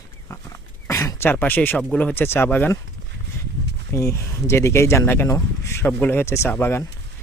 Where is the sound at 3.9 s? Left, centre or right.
Centre.